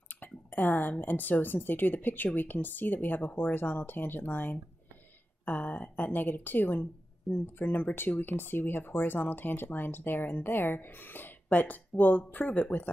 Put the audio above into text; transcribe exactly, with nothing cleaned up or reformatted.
Um, and so since they drew the picture, we can see that we have a horizontal tangent line uh, at negative two, and for number two, we can see we have horizontal tangent lines there and there, but we'll prove it with